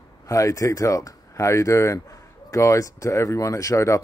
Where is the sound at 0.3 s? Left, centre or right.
Left.